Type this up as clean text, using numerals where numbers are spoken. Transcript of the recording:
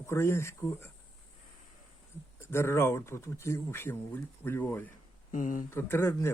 Українську державу тут у всім у Львові. То 3 дні.